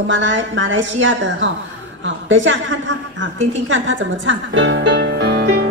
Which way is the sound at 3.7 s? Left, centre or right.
Right.